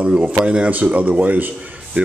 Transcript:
We will finance it. Otherwise,